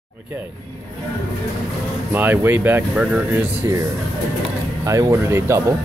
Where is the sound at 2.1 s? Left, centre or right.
Centre.